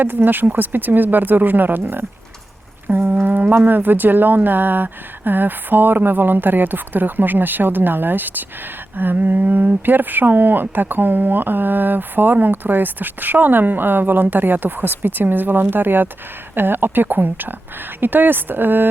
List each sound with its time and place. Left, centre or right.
0.0 s speech: right
3.2 s a sound: right
3.6 s speech: right